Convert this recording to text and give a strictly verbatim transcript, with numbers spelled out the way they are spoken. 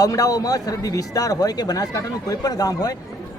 ગામડાઓમાં સરહદી વિસ્તાર હોય કે બનાસકાંઠાનું કોઈ પણ ગામ હોય.